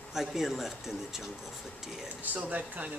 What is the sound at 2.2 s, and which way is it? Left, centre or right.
Speech, right.